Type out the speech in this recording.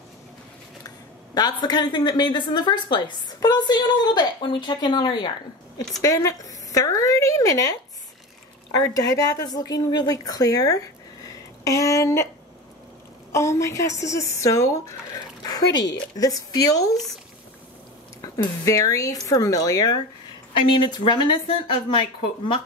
That's the kind of thing that made this in the first place. But I'll see you in a little bit when we check in on our yarn. It's been 30 minutes. Our dye bath is looking really clear. And oh my gosh, this is so pretty. This feels very familiar. I mean, it's reminiscent of my quote muck.